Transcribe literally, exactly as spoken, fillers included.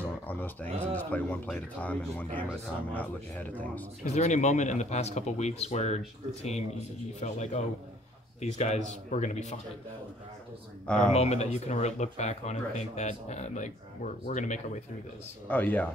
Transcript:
On, on those things and just play one play at a time and one game at a time and not look ahead of things. Is there any moment in the past couple of weeks where the team, you felt like, oh, these guys, we're gonna be fine? Or a moment that you can look back on and think that, uh, like, we're, we're gonna make our way through this? Oh, yeah.